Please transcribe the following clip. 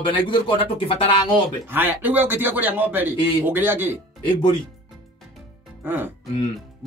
Na ithuĩ tũkona tũkĩbatara ng'ombe. Haya, rĩu we ũngĩtiga kũrĩa ng'ombe rĩ, ũngĩrĩa kĩ? Ĩ, mbũri.